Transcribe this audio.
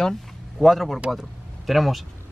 4x4. Tenemos